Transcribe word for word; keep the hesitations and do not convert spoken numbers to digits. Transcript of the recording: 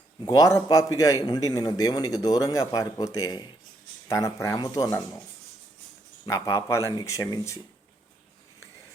ఘోర పాపిగా ఉండి నేను దేవునికి దూరంగా పారిపోతే తన ప్రేమతో నన్ను నా పాపాలన్నీ క్షమించి.